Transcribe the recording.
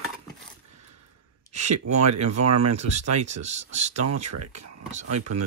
Shipwide environmental status, Star Trek. Let's open the